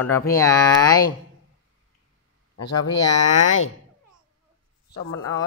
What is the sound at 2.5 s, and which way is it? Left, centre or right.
Speech, left.